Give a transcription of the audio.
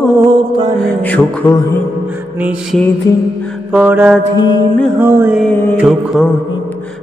পানে। সুখহীন নিশিদিন পরাধীন হয়ে, সুখহীন।